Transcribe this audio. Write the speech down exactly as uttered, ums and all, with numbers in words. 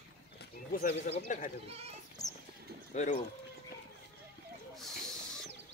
भुसा बिसा बघ ना खायचं. बरोबर.